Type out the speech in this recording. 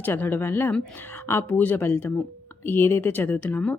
చదవడం వల్ల ఆ పూజ ఫలితము ఏదైతే చదువుతున్నామో.